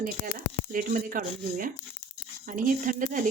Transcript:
एकाला प्लेटमध्ये काढून घेऊया आणि हे थंड झाले.